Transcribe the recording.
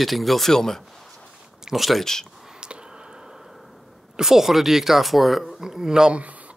Zitting wil filmen. Nog steeds. De volgorde die ik daarvoor nam.